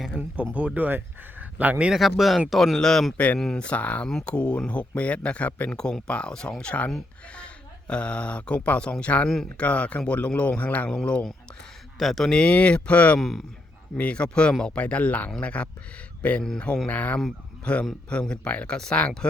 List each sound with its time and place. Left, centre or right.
0.2 s speech: right
2.0 s speech: centre
11.9 s speech: centre
13.1 s speech: centre
13.9 s speech: centre